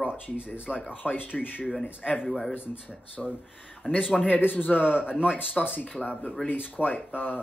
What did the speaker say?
Huaraches is like a high street shoe and it's everywhere, isn't it? So, and this one here, this was a Nike Stussy collab that released quite